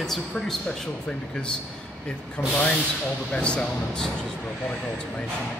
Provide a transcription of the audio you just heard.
It's a pretty special thing because it combines all the best elements such as robotic automation,